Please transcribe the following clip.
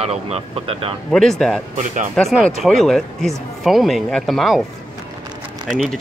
Not old enough. Put that down. What is that? Put it down. That's not a toilet. He's foaming at the mouth. I need to